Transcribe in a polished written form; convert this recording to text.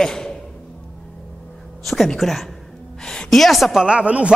Você quer me curar? E essa palavra não vai.